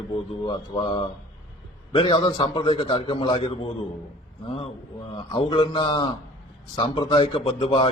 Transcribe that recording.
ಅಥವಾ ಬೇರೆ ಯಾವ್ದಾದ್ರು ಸಾಂಪ್ರದಾಯಿಕ ಕಾರ್ಯಕ್ರಮಗಳಾಗಿರ್ಬೋದು, ಅವುಗಳನ್ನ ಸಾಂಪ್ರದಾಯಿಕ ಬದ್ಧವಾಗಿ.